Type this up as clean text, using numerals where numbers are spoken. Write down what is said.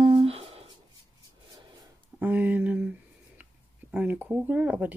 Eine Kugel, aber die